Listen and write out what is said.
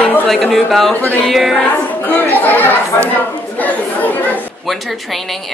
Like a new bow for the year. Winter training.